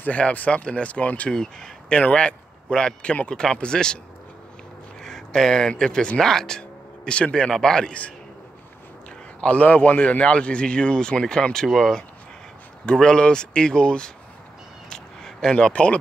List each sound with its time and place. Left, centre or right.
0.0 s a man's voice: left
1.3 s speech: centre
1.9 s speech: left
5.0 s speech: centre
7.1 s a man's voice: left
9.4 s a man's voice: left; by 12.0 s centre
12.8 s speech: centre
14.9 s a sound: centre
15.5 s a man's voice: left